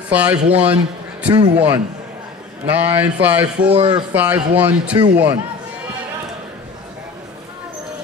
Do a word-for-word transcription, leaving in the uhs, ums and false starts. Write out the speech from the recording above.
Five one two one. Nine five four five one two one.